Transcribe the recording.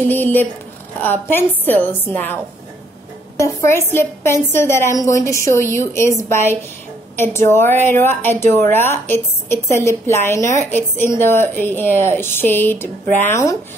Lip pencils now. The first lip pencil that I'm going to show you is by Adorra. It's a lip liner. It's in the shade brown.